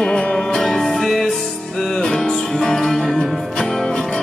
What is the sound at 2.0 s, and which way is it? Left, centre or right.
Music, centre.